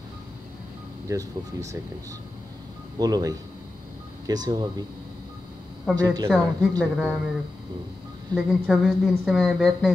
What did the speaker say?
Just for few seconds. बोलो भाई, कैसे हो अभी? ठीक लग अभी अच्छा हूँ, रहा है? ठीक लग रहा है मेरे को, लेकिन 26 दिन से मैं बैठ नहीं।